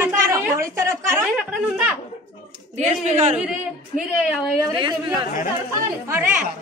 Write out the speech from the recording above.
ఎక్కడైనా ఉందా? మీరు.